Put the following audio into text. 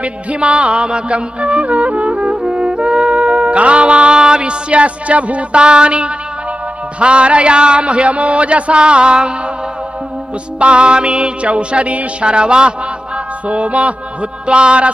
विद्धि मामकम्। कामाविश्यश्च भूतानि धारयामह्यमोजसाम्। पुष्पामि चौषधि शरवाः सोम भूत्वा।